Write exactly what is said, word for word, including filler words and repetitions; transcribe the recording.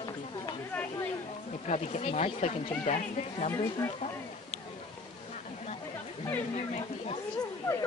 They probably get marks like in gymnastics, numbers and stuff.